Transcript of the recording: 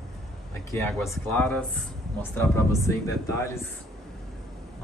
Aqui em Águas Claras, mostrar para você em detalhes.